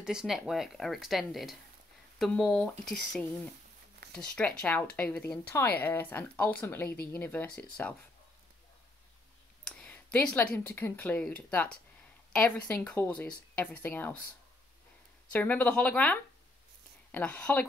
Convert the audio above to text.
This network are extended, the more it is seen to stretch out over the entire Earth and ultimately the universe itself. This led him to conclude that everything causes everything else. So remember the hologram? And a hologram.